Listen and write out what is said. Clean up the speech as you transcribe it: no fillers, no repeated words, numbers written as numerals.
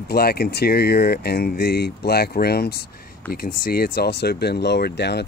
Black interior and the black rims. You can see it's also been lowered down a